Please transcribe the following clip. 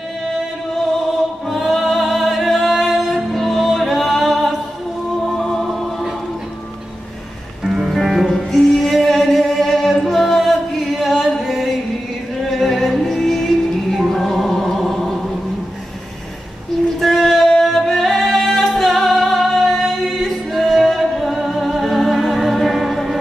Pero para el corazón no tiene magia, ley ni religión. Te besa y se va.